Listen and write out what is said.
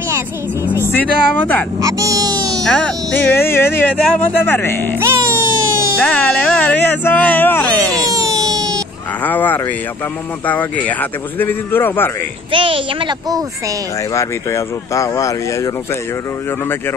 Bien, sí. ¿Sí te vas a montar? A ti. Ah, dime, dime, dime, ¿te vas a montar, Barbie? Sí. Dale, Barbie, eso es, Barbie. Sí. Ajá, Barbie, ya estamos montados aquí. Ajá, ¿te pusiste mi cinturón, Barbie? Sí, ya me lo puse. Ay, Barbie, estoy asustado, Barbie. Ya yo no sé, yo no me quiero.